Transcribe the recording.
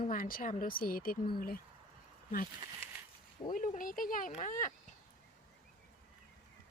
หวานฉ่ำดูสีติดมือเลย มา อุ้ยลูกนี้ก็ใหญ่มาก